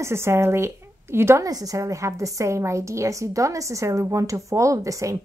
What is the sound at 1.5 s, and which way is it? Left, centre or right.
Speech, right.